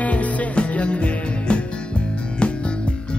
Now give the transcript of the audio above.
Sekjakne.